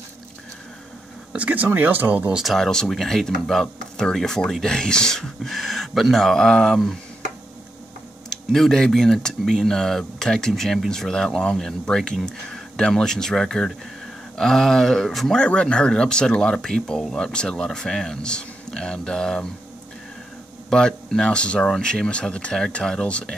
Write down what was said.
Let's get somebody else to hold those titles so we can hate them in about 30 or 40 days. But no, New Day being tag team champions for that long and breaking Demolition's record. From what I read and heard, it upset a lot of people, upset a lot of fans. And but now Cesaro and Sheamus have the tag titles.